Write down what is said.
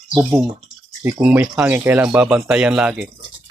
bubong. Eh, kung may hangin, kailangan babantayan lagi.